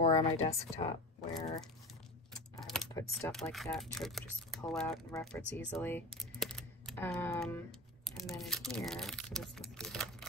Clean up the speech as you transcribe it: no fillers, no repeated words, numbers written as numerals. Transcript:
Or on my desktop where I would put stuff like that to just pull out and reference easily. And then in here, so this must be the